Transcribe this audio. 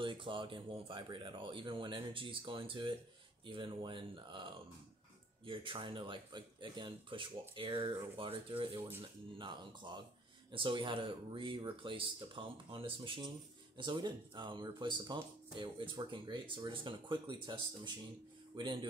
Clogged and won't vibrate at all, even when energy is going to it, even when you're trying to, like, again, push air or water through it, it will not unclog. And so we had to re-replace the pump on this machine. And so we did. We replaced the pump. It's working great. So we're just going to quickly test the machine. We didn't do